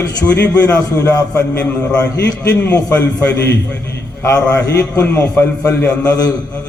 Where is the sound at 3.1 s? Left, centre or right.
Left.